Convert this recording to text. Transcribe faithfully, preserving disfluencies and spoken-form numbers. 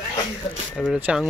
তারপরে হচ্ছে আঙুর।